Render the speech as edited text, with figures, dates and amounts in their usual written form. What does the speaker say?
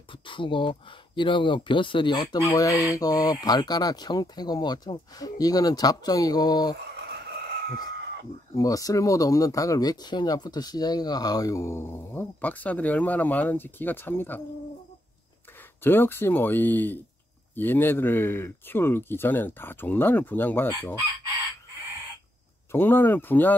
F2고 이런 거 벼슬이 어떤 모양이고 발가락 형태고 뭐 어쩜 이거는 잡종이고 뭐 쓸모도 없는 닭을 왜 키우냐부터 시작해가 아유 박사들이 얼마나 많은지 기가 찹니다. 저 역시 뭐 이 얘네들을 키우기 전에는 다 종란을 분양받았죠. 종란을